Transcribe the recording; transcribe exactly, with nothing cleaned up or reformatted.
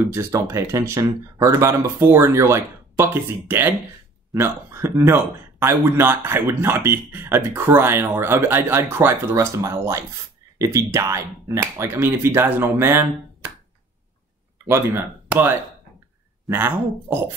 Just don't pay attention, heard about him before, and you're like, fuck, is he dead? No, no, I would not, I would not be, I'd be crying all, I'd, I'd, I'd cry for the rest of my life if he died now. Like, I mean, if he dies an old man, love you, man. But now, oh,